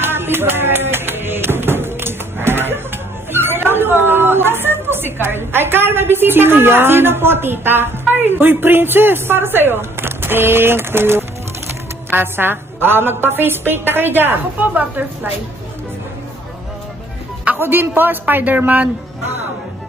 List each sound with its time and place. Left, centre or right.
0.0 s a woman's voice: right
17.6 s a man's voice: right